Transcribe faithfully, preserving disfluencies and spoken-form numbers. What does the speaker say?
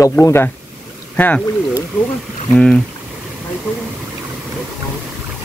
Lục luôn trời ha. Ừ.